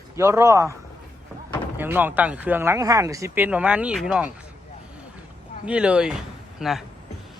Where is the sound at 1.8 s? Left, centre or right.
Centre.